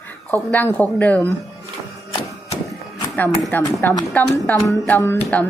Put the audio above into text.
ครกดั้งครกเดิม ตำตำตำตำตำตำตำ